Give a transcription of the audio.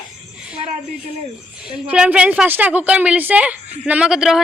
మరి అది ఇటలేదు. చూడండి ఫ్రెండ్స్, ఫస్ట్ ఆ కుక్కను పిలిస్తే నమ్మక ద్రోహం.